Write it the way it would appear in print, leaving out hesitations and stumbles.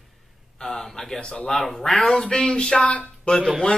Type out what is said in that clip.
I guess a lot of rounds being shot, but the